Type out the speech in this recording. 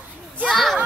Ciao.